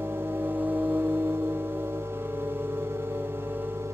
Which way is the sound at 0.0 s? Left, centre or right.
Right.